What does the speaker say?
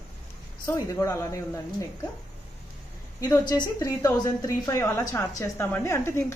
So ఇది కూడా అలానే ఉందండి నెక్. ఇది వచ్చేసి 3000 35 అలా ఛార్జ్ చేస్తామండి. అంటే దీంట్లో.